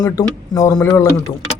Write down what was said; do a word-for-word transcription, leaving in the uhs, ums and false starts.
കിട്ടും, നോർമൽ വെള്ളം കിട്ടും.